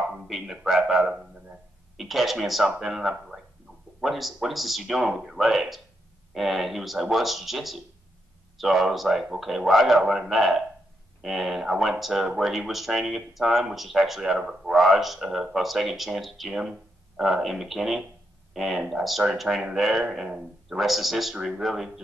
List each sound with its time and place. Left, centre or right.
0.3 s speech: centre